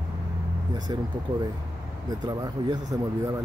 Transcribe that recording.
Y hacer un poco de trabajo, y eso se me olvidaba.